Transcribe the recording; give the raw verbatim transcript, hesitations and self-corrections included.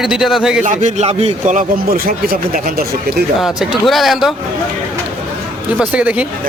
দুইটা দাঁত হয়ে গেছে। লাভির লাভি কলা কম্বল সবকিছু আপনি দেখান দর্শককে, দুই দাঁত। আচ্ছা, একটু ঘুরে দেখেন তো দুই পাশ থেকে দেখি।